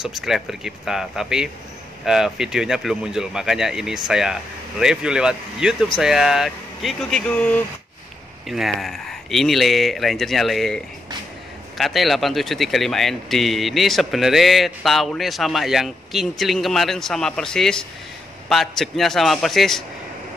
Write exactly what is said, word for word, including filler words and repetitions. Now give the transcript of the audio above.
Subscriber kita, tapi uh, videonya belum muncul, makanya ini saya review lewat YouTube saya, Kiku Kiku. Nah, ini le Rangernya le, K T delapan tujuh tiga lima N D. Ini sebenarnya tahunnya sama yang kincling kemarin, sama persis, pajaknya sama persis.